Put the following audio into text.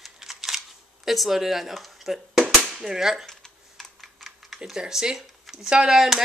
It's loaded, I know, but there we are. Right there, see? You thought I had